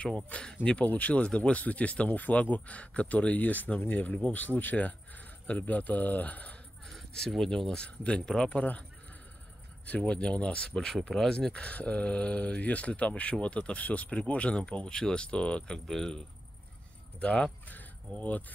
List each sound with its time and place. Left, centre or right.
0.0 s speech: left
0.8 s speech: left
6.9 s speech: centre
9.8 s speech: left
15.9 s speech: centre
17.2 s speech: left